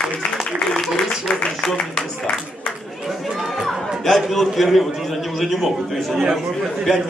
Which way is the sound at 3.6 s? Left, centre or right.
Centre.